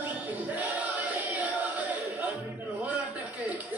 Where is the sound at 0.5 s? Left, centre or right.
Centre.